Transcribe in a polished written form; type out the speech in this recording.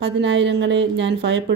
പതിനായിരങ്ങളെ ഞാൻ.